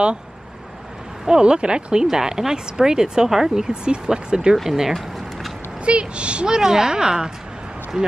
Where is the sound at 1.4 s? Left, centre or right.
Right.